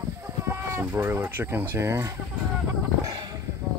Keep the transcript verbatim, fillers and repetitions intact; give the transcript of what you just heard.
Some broiler chickens here.